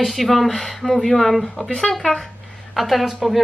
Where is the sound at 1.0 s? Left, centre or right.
Centre.